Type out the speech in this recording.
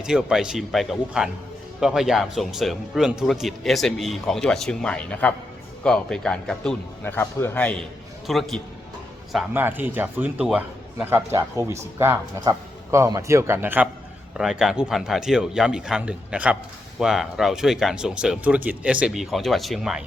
เที่ยวไปชิมไปกับผู้พันก็พยายามส่งเสริมเรื่องธุรกิจ SME ของจังหวัดเชียงใหม่นะครับ ก็เป็นการกระตุ้นนะครับเพื่อให้ธุรกิจ สามารถที่จะฟื้นตัวนะครับจากโควิด -19 นะครับก็มาเที่ยวกันนะครับ รายการผู้พันพาเที่ยวย้ำอีกครั้งหนึ่งนะครับ ว่าเราช่วยการส่งเสริมธุรกิจ SME ของจังหวัดเชียงใหม่